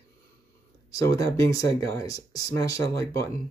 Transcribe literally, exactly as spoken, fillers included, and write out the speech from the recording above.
So with that being said, guys, smash that like button.